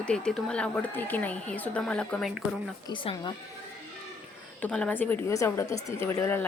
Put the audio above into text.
ते तुम्हाला आवडते की नाही हे सुद्धा मला कमेंट करून नक्की सांगा. तुम्हाला माझे व्हिडिओज आवडत असतील तर व्हिडिओला.